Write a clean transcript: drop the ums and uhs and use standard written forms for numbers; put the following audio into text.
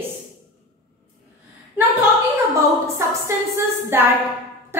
Now talking about substances that